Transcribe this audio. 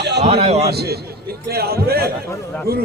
હાર આવ્યો, હાર. એટલે આપણે ગુરુ.